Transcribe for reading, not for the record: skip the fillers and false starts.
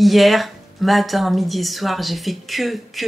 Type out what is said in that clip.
Hier matin, midi et soir, j'ai fait que